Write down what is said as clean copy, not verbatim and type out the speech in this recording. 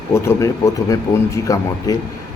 প্রথমে প্রথমে পঞ্জিকা মতে।